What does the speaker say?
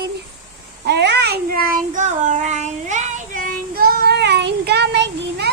Rain, rain, go, rain, rain, rain, go, rain, come again.